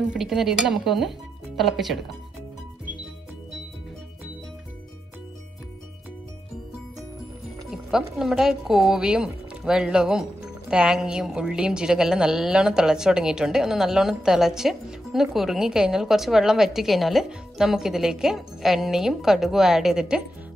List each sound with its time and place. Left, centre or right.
0.1 s a woman's voice: centre
7.7 s a woman's voice: centre